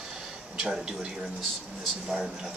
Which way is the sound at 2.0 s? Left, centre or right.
Centre.